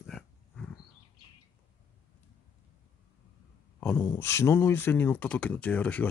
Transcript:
ね。篠ノ井線に乗った時の JR 東